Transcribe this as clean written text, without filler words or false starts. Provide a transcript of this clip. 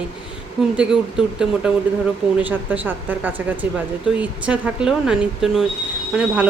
ঘুম থেকে উঠতে উঠতে মোটামুটি ধরো 6:45 7টার কাছাকাছি বাজে। তো ইচ্ছা থাকলেও না নিত্য মানে ভালো।